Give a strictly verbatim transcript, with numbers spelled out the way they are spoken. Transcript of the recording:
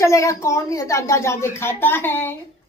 चलेगा कौन अंडा ज्यादा खाता है।